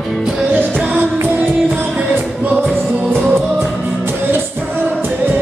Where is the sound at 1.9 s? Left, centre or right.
Right.